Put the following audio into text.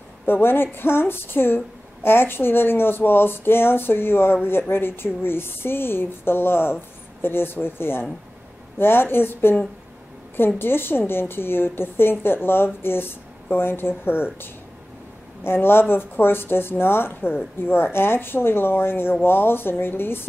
But when it comes to actually letting those walls down so you are ready to receive the love that is within, that has been conditioned into you to think that love is going to hurt. And love, of course, does not hurt. You are actually lowering your walls and releasing.